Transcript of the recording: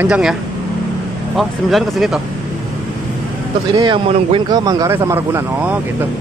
Panjang ya. Oh, 9 ke sini toh. Terus ini yang mau nungguin ke Manggarai sama Ragunan. Oh, gitu.